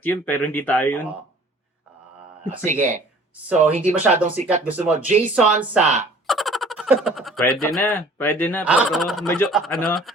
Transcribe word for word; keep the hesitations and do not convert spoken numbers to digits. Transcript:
Yun, pero hindi tayo yun. Oo. Ah, sige. So, hindi masyadong sikat. Gusto mo, Jason Sa. Pwede na, pwede na. Pero medyo, ano,